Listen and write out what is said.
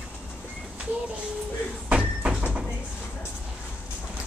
Kitty. Face, what's up?